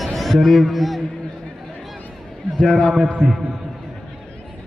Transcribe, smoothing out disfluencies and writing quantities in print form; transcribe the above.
चलिए जयराम FC।